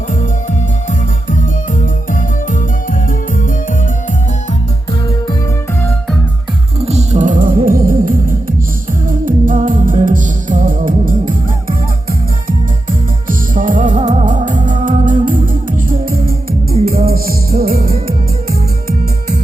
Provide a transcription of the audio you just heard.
사랑해 안 될 사람은 사랑하는 죄라서.